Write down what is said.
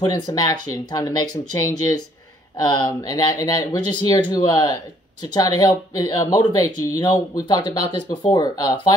Put in some action. Time to make some changes. And that we're just here to try to help motivate you. You know, we've talked about this before.